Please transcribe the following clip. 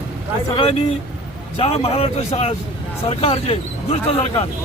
तर सगळ्यांनी ज्या महाराष्ट्र सरकार, जे दुष्ट सरकार.